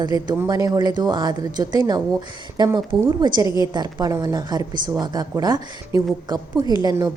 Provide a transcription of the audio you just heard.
ತುಂಬಾ ಒಳ್ಳೆಯದು. ಅದ್ರ ಜೊತೆ ನಾವು ನಮ್ಮ ಪೂರ್ವಜರಿಗೆ ತರ್ಪಣವನ್ನು ಅರ್ಪಿಸುವಾಗ ಕೂಡ ನೀವು ಕಪ್ಪು ಎಳ್ಳನ್ನು.